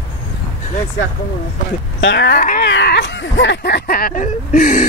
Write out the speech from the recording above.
Гледай сега какво му направи.